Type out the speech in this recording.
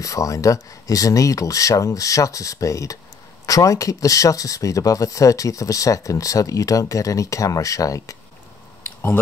Viewfinder is a needle showing the shutter speed. Try and keep the shutter speed above a 30th of a second so that you don't get any camera shake. On the